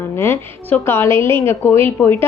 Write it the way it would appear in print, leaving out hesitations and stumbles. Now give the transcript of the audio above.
நான். ஸோ காலையில் இங்கே கோயில் போயிட்டு.